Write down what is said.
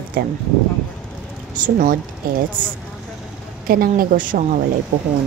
them. Sunod is kanang negosyo nga walay puhunan.